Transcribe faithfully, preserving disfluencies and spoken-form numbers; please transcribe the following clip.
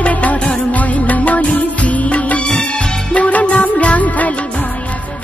ঘৰৰ মই নুমলী। মোৰ নাম ৰাংঢালী। মই।